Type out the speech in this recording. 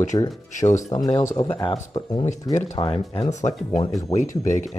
Switcher shows thumbnails of the apps, but only 3 at a time, and the selected one is way too big.